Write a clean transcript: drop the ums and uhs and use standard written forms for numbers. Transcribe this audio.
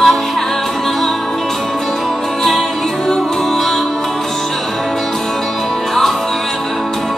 I have learned that you were sure and all forever.